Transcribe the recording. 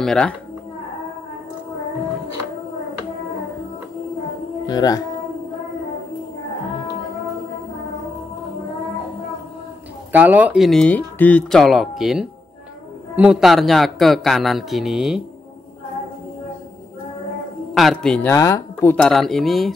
Merah. Merah. Kalau ini dicolokin, mutarnya ke kanan gini, artinya putaran ini